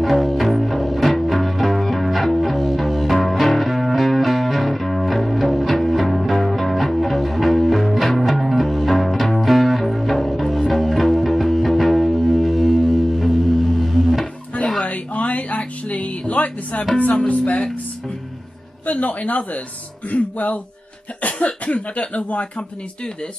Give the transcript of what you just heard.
Anyway, I actually like this amp in some respects, but not in others. Well, I don't know why companies do this.